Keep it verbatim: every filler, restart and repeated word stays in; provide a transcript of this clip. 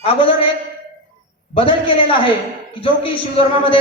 अगोदर एक बदल केलेला आहे की जो की शिवधर्मामध्ये.